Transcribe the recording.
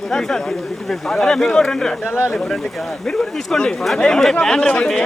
అరే మీరు కూడా రండి, మీరు కూడా తీసుకోండి.